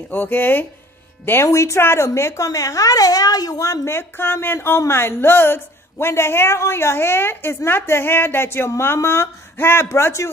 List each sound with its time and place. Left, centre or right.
0.1 s speech: left
1.5 s a woman's voice: left